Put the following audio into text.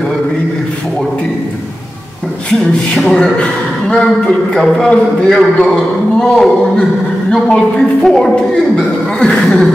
You're really 14. Since your mental capacity have grown, you must be 14 then.